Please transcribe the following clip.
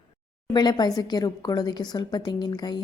ಬೇಳೆ ಪಾಯಸಕ್ಕೆ ರುಬ್ಕೊಳ್ಳೋದಕ್ಕೆ ಸ್ವಲ್ಪ ತೆಂಗಿನಕಾಯಿ.